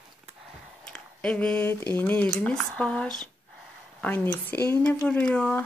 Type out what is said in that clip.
Evet, iğne yerimiz var. Annesi iğne vuruyor.